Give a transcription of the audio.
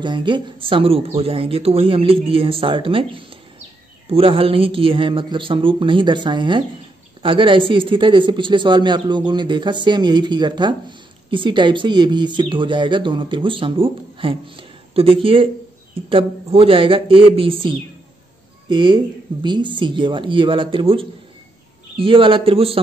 जाएंगे, समरूप हो जाएंगे। तो वही हम लिख दिए हैं शार्ट में, पूरा हल नहीं किए हैं, मतलब समरूप नहीं दर्शाए हैं। अगर ऐसी स्थिति है जैसे पिछले सवाल में आप लोगों ने देखा, सेम यही फिगर था, इसी टाइप से ये भी सिद्ध हो जाएगा, दोनों त्रिभुज समरूप हैं। तो देखिए तब हो जाएगा ABC, ABC ये वाला त्रिभुज, ये वाला त्रिभुज।